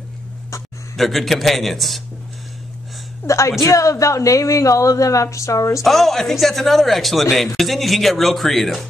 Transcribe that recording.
They're good companions. The idea about naming all of them after Star Wars characters. Oh, I think that's another excellent name, because then you can get real creative.